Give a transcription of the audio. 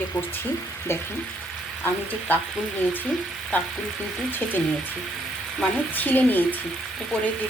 করছি দেখেন, আমি যে কাঁকরোল নিয়েছি, কাঁকরোল কিন্তু ছেঁচে নিয়েছি, মানে ছিলে নিয়েছি। উপরে যে